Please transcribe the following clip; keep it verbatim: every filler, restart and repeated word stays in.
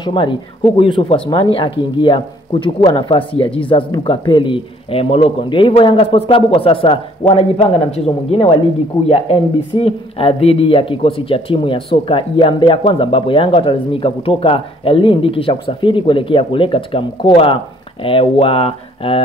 Shomari, huku Yusuf Asmani akiingia kuchukua nafasi ya Jesus Ducapel e, Moloko. Ndio hivyo, Yanga Sports Club kwa sasa wanajipanga na mchezo mwingine wa ligi kuu ya N B C eh, dhidi ya kikosi cha timu ya soka ya Mbeya Kwanza, ambapo Yanga watalazimika kutoka eh, Lindi kisha kusafiri kuelekea kule katika mkoa eh, wa eh,